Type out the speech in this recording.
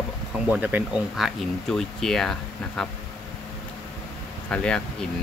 ข้างบนจะเป็นองค์พระหินจุยเจียนะครับ เขาเรียกหิน